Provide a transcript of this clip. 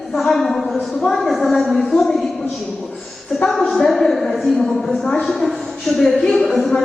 Загального користування зеленої зони відпочинку. Це також землі рекреаційного призначення, щодо яких земельна